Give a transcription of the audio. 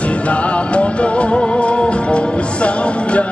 那麼多無心。